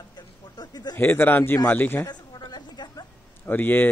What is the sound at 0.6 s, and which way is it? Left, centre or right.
Speech, left.